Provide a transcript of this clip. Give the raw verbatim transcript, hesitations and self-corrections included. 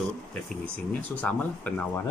Definisinya, so samalah penawaran.